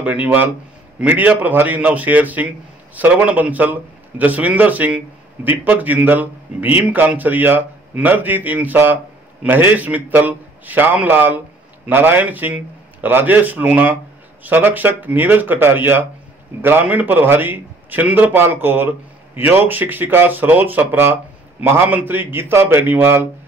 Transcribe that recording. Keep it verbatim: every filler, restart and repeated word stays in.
Beniwal, media प्रभारी नवशेर सिंह, श्रवण बंसल, जसविंदर सिंह, दीपक जिंदल, भीम कांसरिया, नरजीत इंसा, महेश मित्तल, श्यामलाल, नारायण सिंह, राजेश लूणा, संरक्षक नीरज कटारिया, ग्रामीण प्रभारी छिंद्रपाल कौर, योग शिक्षिका सरोज सपरा, महामंत्री गीता बेनीवाल।